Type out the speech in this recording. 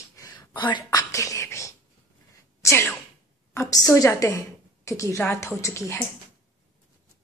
और आपके लिए भी। चलो अब सो जाते हैं क्योंकि रात हो चुकी है।